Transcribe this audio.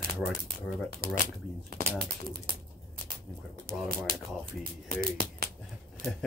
Arabica beans, absolutely incredible. Rod of Iron coffee, hey.